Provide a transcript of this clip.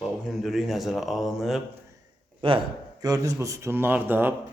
Bax, o hündürlük nəzərə alınıb və gördüyünüz bu sütunlar da.